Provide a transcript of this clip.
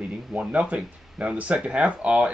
Leading 1-0. Now in the second half,